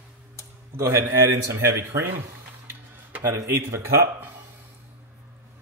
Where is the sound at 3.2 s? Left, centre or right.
Right.